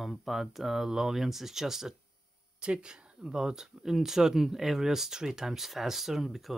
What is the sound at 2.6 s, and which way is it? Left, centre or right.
Speech, right.